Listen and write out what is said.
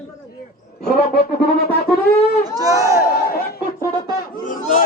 সুনামগঞ্জে কোনো নেতা আছে? নেতা।